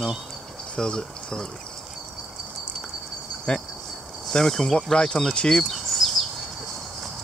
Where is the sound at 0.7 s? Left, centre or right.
Centre.